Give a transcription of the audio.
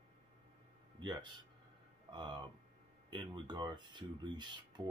Yes, in regards to the sport.